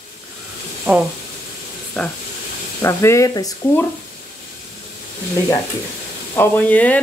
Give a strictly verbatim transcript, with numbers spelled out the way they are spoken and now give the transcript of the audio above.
Ó, tá. Pra ver, tá escuro. Vou ligar aqui. Ó o banheiro.